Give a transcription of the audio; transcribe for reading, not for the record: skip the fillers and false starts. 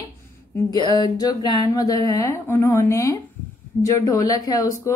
जो grand mother है उन्होंने जो ढोलक है उसको।